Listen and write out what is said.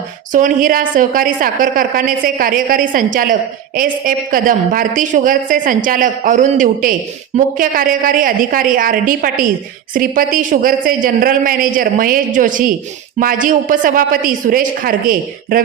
सोनहिरा सहकारी साखर कारखान्याचे कार्यकारी संचालक SF Kadam, Bharti शुगर्सचे संचालक अरुण दिवटे, मुख्य कार्यकारी अधिकारी RD Patil, Shripati शुगरचे general manager Mahesh Joshi, माजी उपसभापती सुरेश खारगे.